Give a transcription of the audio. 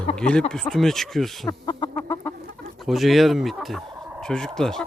Gelip üstüme çıkıyorsun. Koca yer mi bitti? Çocuklar.